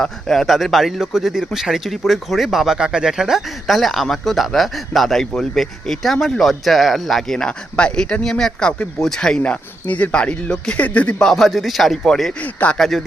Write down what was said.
তাদের বাড়ির লোকও যদি এরকম শাড়ি চুড়ি পরে ঘোরে, বাবা কাকা জ্যাঠারা, তাহলে আমাকেও দাদা দাদাই বলবে। এটা আমার লজ্জা লাগে না, বা এটা নিয়ে আমি আর কাউকে বোঝাই না। নিজের বাড়ির লোককে যদি বাবা যদি শাড়ি পরে, কাকা যদি।